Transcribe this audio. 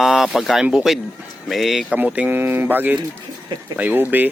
Pagkain bukid. May kamuting bagil, may ube.